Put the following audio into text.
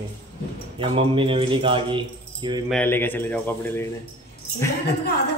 या मम्मी ने भी नहीं कहा कि मैं लेके चले जाऊँ कपड़े लेने।